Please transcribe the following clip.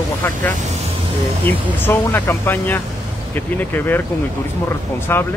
Oaxaca impulsó una campaña que tiene que ver con el turismo responsable.